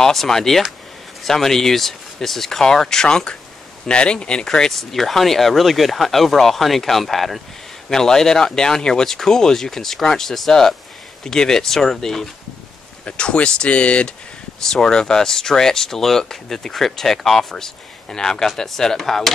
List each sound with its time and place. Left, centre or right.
0.0 s speech: centre
13.0 s speech: left
14.6 s speech: centre